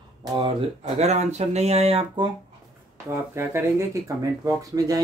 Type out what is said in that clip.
और अगर आंसर नहीं आए आपको तो आप क्या करेंगे कि कमेंट बॉक्स में जाएंगे।